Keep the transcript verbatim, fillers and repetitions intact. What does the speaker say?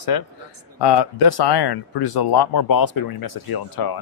Hit. Uh, this iron produces a lot more ball speed when you miss it heel and toe.